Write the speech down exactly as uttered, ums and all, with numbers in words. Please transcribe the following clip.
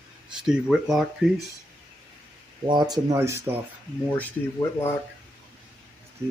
Steve Whitlock piece. Lots of nice stuff. More Steve Whitlock.